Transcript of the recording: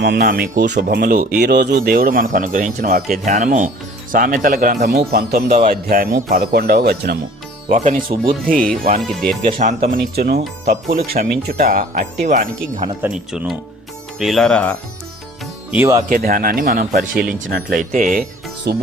నామమున మీకు శుభములు. ఈరోజు దేవుడు మనకు అనుగ్రహించిన వాక్య ధ్యానము సామెతల గ్రంథము 19వ అధ్యాయము 11వ వచనము. ఒకని సుబుద్ధి వానికి దీర్ఘశాంతమునిచ్చును, తప్పులు క్షమించుట అట్టి వానికి ఘనతనిచ్చును. ప్రియులారా, ఈ వాక్య ధ్యానాన్ని మనం పరిశీలించినట్లయితే.